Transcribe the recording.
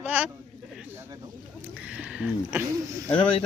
বা।